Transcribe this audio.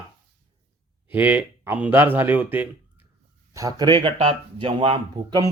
हे आमदार झाले होते. ठाकरे गटात जेव्हा भूकंप.